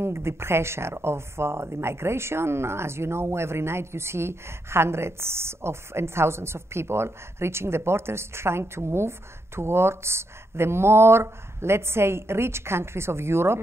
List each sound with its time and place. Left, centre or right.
0.0 s speech: right